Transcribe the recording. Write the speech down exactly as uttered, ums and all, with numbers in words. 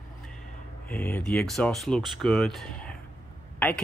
Uh, the exhaust looks good. I can.